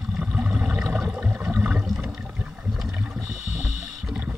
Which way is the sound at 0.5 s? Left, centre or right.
Centre.